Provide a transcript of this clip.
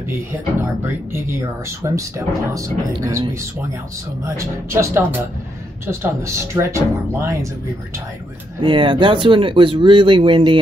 Be hitting our dinghy or our swim step possibly because we swung out so much just on the stretch of our lines that we were tied with. Yeah, that's when it was really windy.